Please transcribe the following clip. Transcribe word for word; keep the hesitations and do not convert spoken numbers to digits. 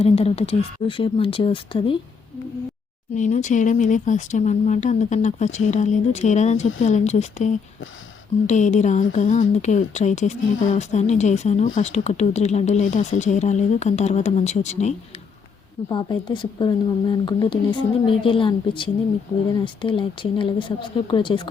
తర్వాత చేస్తే షేప్ మంచిగా వస్తుంది. నేను చేయడం ఇదే ఫస్ట్ టైం అనమాట. అందుకని నాకు ఫస్ట్ చేయరాలేదు. చేయరాదని చెప్పి అలా చూస్తే ఉంటే ఏది రాదు కదా, అందుకే ట్రై చేస్తేనే కదా వస్తాను. నేను చేశాను. ఫస్ట్ ఒక టూ త్రీ లడ్డూలు అయితే అసలు చేయరాలేదు, కానీ తర్వాత మంచిగా వచ్చినాయి. మా పాప అయితే సూపర్ ఉంది మమ్మీ అనుకుంటూ తినేసింది. మీకు ఎలా అనిపించింది? మీకు వీడియో నచ్చితే లైక్ చేయండి, అలాగే సబ్స్క్రైబ్ కూడా చేసుకోండి.